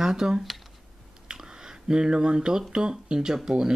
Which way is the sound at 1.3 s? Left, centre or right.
Centre.